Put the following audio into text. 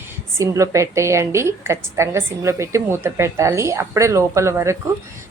సిమ్లో పెట్టేయండి. ఖచ్చితంగా సిమ్లో పెట్టి మూత పెట్టాలి. అప్పుడే లోపల వరకు.